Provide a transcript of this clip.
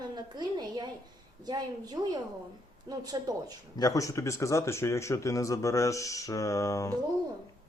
Накине, я їм б'ю його. Ну, це точно. Я хочу тобі сказати, що якщо ти не забереш Другу.